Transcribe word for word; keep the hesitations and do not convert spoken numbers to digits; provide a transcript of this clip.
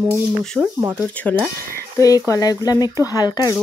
মুগ, মুসুর, মটর, ছোলা। তো এই কলাইগুলো আমি একটু হালকা।